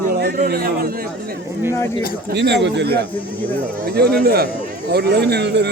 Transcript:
ನೀನೇ ಗೊತ್ತಿಲ್ಲ, ಏನಿಲ್ಲ, ಅವ್ರ ಲೈನ್.